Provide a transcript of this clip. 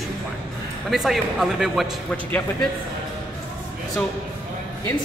Let me tell you a little bit what you get with it. So in